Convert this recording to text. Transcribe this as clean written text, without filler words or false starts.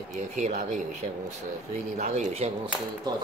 也可以拿个有限公司。所以你拿个有限公司到。